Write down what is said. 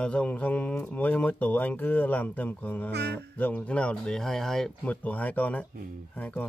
Rộng xong mỗi mỗi tổ anh cứ làm tầm khoảng rộng thế nào để một tổ hai con ấy. Hai con.